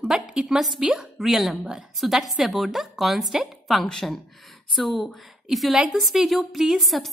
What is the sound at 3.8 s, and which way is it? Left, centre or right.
A woman's voice, centre.